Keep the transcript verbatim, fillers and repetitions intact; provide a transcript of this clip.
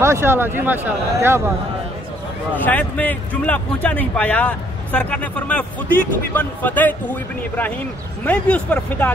माशाअल्लाह जी माशाअल्लाह, क्या बात। शायद मैं जुमला पहुंचा नहीं पाया। सरकार ने फरमाया फुदीतु बिमन फदैतहु इब्न इब्राहिम, मैं भी उस पर फिदा।